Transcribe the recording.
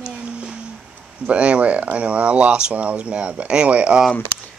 But anyway, I know I lost one. I was mad. But anyway,